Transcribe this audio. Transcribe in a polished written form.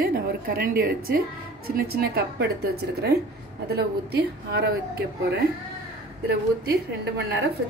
நான் ஒரு கரண்டி வச்சு சின்ன சின்ன கப் எடுத்து வச்சுருக்கிறேன். அதில் ஊற்றி ஆற வைக்க போகிறேன். இதில் ஊற்றி 2 மணி நேரம்.